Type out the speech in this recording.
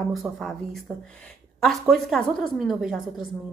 Meu sofá à vista. As coisas que as outras meninas, eu vejo as outras meninas.